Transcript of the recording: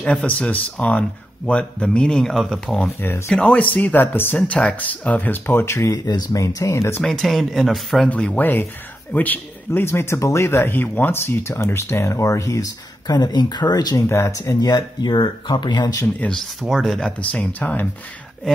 Emphasis on what the meaning of the poem is. You can always see that the syntax of his poetry is maintained. It's maintained in a friendly way, which leads me to believe that he wants you to understand, or he's kind of encouraging that, and yet your comprehension is thwarted at the same time.